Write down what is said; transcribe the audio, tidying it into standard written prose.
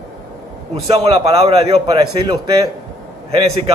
Usamos la palabra de Dios para decirle a usted, Génesis.